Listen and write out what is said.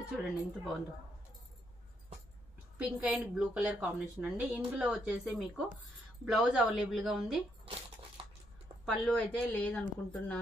చూడండి ఎంత బాగుందో, pink and blue colour combination అండి. ఇందులో వచ్చేసి మీకు బ్లౌజ్ అవైలబుల్గా ఉంది, పళ్ళు అయితే లేదనుకుంటున్నాను.